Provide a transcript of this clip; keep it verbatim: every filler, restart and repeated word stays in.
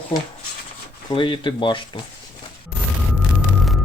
Клеїти башту.